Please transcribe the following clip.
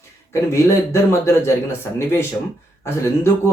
కానీ వీళ్ళ ఇద్దరి మధ్యలో జరిగిన సన్నివేశం అసలు ఎందుకు